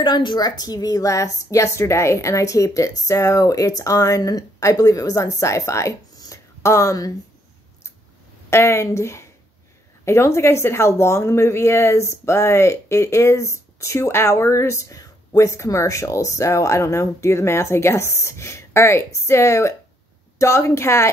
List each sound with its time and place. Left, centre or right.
0.0 s a woman's voice: left
6.1 s a sound: left
8.5 s speech: left